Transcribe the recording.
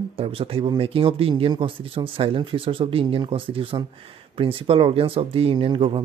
তাৰপিছত থাকিব making of the Indian Constitution, salient features of the Indian Constitution, principal organs of the Union Government.